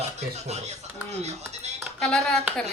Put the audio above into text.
Taste powder. Colour ಹಾಕ್ತಾರೆ.